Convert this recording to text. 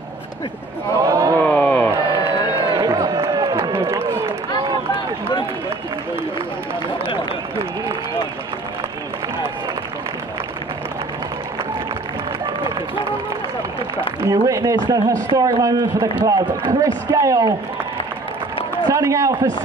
Oh. You witnessed a historic moment for the club. Chris Gayle turning out for